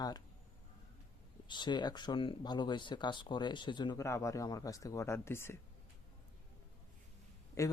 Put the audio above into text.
আর সে action ভালো পাইছে, কাজ করে, সেজন্য করে আবারও আমার কাছ থেকে অর্ডার দিছে।